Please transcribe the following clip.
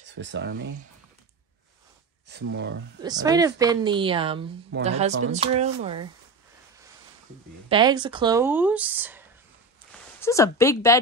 Swiss Army. Some more. This might have been the husband's room, or bags of clothes. This is a big bed.